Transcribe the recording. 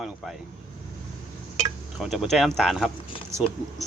ลงไป เขาจะบ่ใจ้น้ำตาลนะครับ สูตร